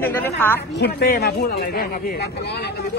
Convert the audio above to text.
นึงได้ไหมคะ คุณเต้มาพูดอะไรด้วยครับพี่